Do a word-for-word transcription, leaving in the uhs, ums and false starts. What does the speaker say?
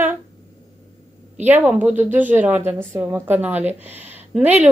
Я вам буду дуже рада на своєму каналі. Не.